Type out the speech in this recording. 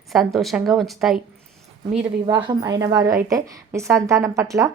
సంతోషంగా ఉంచుతాయి. మీరు వివాహం అయిన వారు అయితే మీ సంతానం పట్ల.